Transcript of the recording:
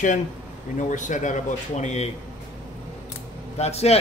You know we're set at about 28. That's it.